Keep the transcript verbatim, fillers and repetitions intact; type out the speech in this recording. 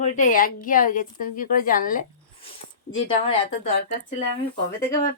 ঘড়িটা এক গিয়া হয়ে গেছে, তুমি কি করে জানলে যেটা আমার এত দরকার ছিল? আমি কবে থেকে ভাব।